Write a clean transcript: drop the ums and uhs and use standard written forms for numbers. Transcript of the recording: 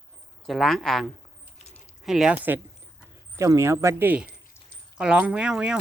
จะล้างอ่าง ให้แล้วเสร็จ เจ้าเหมียวบัดดี้ ก็ร้องแมวแมว